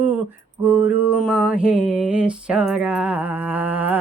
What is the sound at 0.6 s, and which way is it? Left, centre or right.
Mantra, centre.